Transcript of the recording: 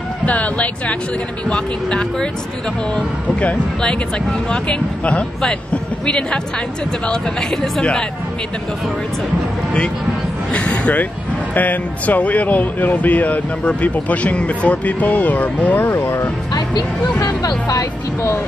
The legs are actually going to be walking backwards through the whole leg. It's like moonwalking. But we didn't have time to develop a mechanism that made them go forward. So neat. Great. And so it'll be a number of people pushing, 4 people or more, or? I think we'll have about 5 people.